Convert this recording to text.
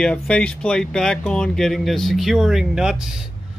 Faceplate back on, getting the securing nuts.